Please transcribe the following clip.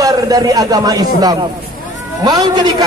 Dari agama Islam. Mau jadi.